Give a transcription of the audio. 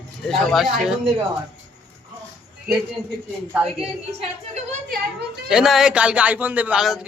এসব আসছে। আইফোন দেবে আমার 15 15 কালকে। এ না, এ কালকে আইফোন দেবে।